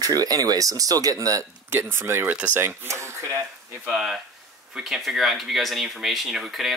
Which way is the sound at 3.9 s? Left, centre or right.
Centre.